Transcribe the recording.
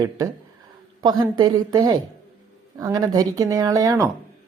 ഇട്ട് പഹൻതേ രഹത്തെ ഹൈ, അങ്ങനെ ധരിക്കുന്നയാളെയാണോ?